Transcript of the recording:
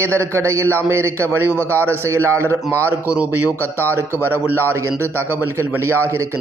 இதற்கிடையில் அமெரிக்க வெளிவிவகார செயலாளர் மார்கோ ரூபியோ கத்தாருக்கு வரவுள்ளார் என்று தகவல்கள் வெளியாகியிருக்கின்றன.